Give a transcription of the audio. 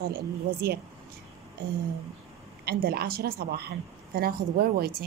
الوزير عند 10 صباحا، فناخذ were waiting.